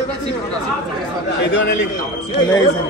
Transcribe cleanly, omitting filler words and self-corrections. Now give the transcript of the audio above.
How you doing, Eli? Amazing.